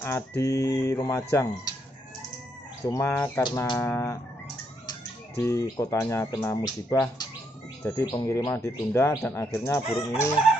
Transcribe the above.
Adi Lumajang. Cuma karena di kotanya kena musibah, jadi pengiriman ditunda dan akhirnya burung ini